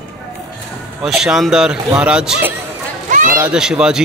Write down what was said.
और शानदार महाराजा शिवाजी।